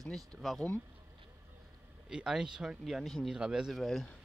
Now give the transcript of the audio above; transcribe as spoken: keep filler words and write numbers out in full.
Nicht warum. Ich, eigentlich sollten die ja nicht in die Traverse, weil.